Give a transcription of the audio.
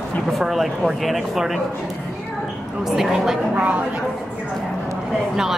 You prefer like organic flirting? I was thinking like raw, like not.